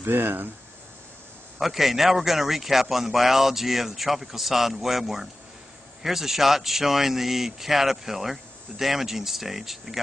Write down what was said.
Bin. Okay, now we're going to recap on the biology of the tropical sod webworm. Here's a shot showing the caterpillar, the damaging stage.